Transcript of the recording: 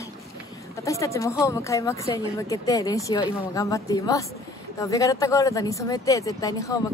私たちもホーム開幕戦に向けて練習を今も頑張っています。ベガルタゴールドに染めて絶対にホーム。